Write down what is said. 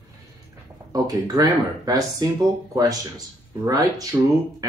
Okay, grammar, past simple questions. Write true.